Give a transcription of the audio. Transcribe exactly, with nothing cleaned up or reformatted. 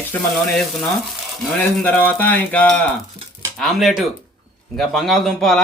Next మళ్ళీ నూనె వేసుకున్నాం. నూనె వేసిన తర్వాత ఇంకా ఆమ్లెట్, ఇంకా బంగాళదుంప.